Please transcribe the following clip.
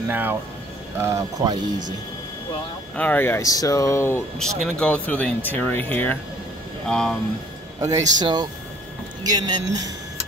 And out quite easy. All right guys, so I'm just gonna go through the interior here. Okay, so getting in.